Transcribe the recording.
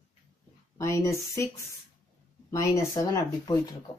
-6, -7 அப்படி போயிட்டு இருக்கும்.